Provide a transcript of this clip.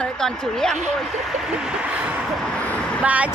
Toàn chửi em thôi. Bà.